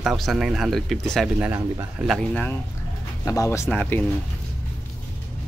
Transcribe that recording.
1,957 na lang, di ba? Ang laki ng nabawas natin.